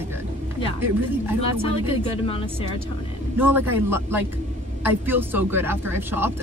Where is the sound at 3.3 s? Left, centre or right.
Centre.